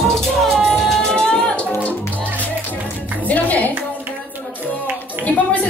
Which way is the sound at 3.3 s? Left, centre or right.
Left.